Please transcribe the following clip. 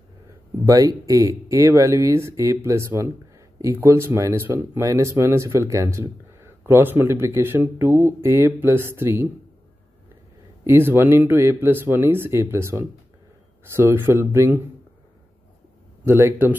By a. A value is a plus 1 equals minus 1. Minus minus if I cancel. Cross multiplication 2a plus 3 is 1 into a plus 1 is a plus 1. So if I bring the like terms